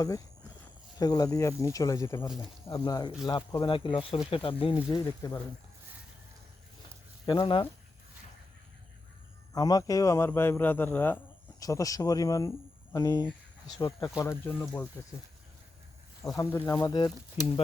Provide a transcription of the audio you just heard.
হবে, সেগুলো দিয়ে আপনি চলে যেতে পারবেন। আপনার লাভ হবে নাকি লস হবে সেটা আপনি নিজেই দেখতে পারবেন। কেননা আমাকেও আমার ভাই ব্রাদাররা যথেষ্ট পরিমাণ মানে কিছু একটা করার জন্য বলতেছে। আলহামদুলিল্লাহ আমাদের তিন।